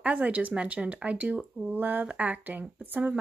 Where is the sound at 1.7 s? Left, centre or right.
Right.